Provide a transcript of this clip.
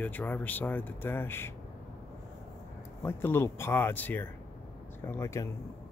Driver's side, the dash. I like the little pods here. It's got like an